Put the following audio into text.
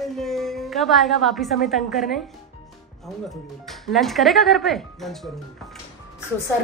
कब आएगा वापिस हमें तंग करने? आऊंगा थोड़ी देर। लंच करेगा घर पे? लंच करूंगा। So sir.